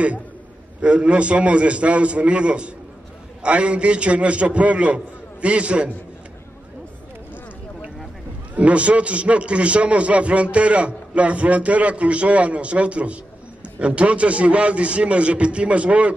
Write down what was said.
Pero no somos de Estados Unidos. Hay un dicho en nuestro pueblo, dicen: nosotros no cruzamos la frontera, la frontera cruzó a nosotros. Entonces igual decimos, repetimos hoy.